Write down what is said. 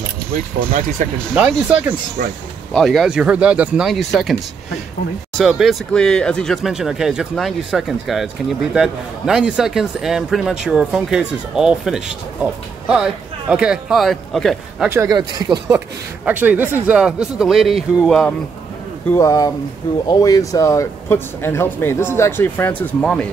Wait for 90 seconds. 90 seconds? Right. Wow, you guys, you heard that? That's 90 seconds. So basically, as he just mentioned, okay, just 90 seconds, guys. Can you beat that? 90 seconds and pretty much your phone case is all finished. Oh, hi. Okay, hi. Okay, actually, I gotta take a look. Actually, this is the lady who always puts and helps me. This is actually Francis' mommy.